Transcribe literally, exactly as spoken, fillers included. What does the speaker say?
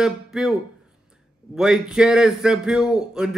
Să fiu, voi cere să fiu.